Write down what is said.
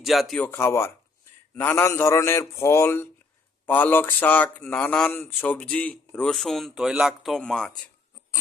জাতীয় খাবার, নানান ধরনের ফল, পালং শাক, নানান সবজি, রসুন, তৈলাক্ত মাছ।